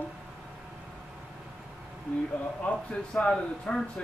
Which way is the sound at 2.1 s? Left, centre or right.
Centre.